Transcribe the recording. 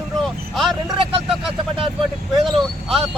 ఆ రెండు రెక్కలతో కష్టపడ్డటువంటి పేదలు ఆ.